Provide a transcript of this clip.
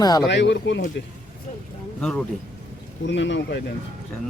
नाही आला? ड्रायव्हर कोण होते? नरोटे. पूर्ण नाव काय त्यांचं?